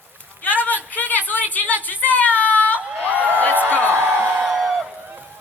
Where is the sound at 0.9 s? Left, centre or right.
Left.